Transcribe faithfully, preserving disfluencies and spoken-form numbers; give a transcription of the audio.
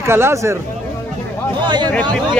Láser.